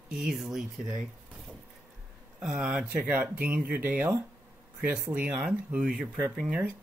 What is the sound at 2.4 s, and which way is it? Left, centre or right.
Speech, centre.